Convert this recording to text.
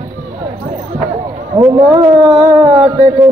Uma teku.